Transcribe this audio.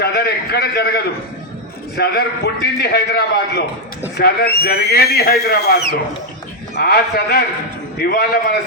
సదర్ ఎక్కడ జరగదు. సదర్ పుట్టింది హైదరాబాద్ లో, సదర్ జరిగేది హైదరాబాద్ లో. ఆ సదర్ ఇవాళ మన